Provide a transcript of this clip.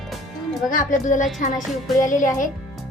हे बघा, आपल्या दुधाला छान अशी उकळी आलेली आहे.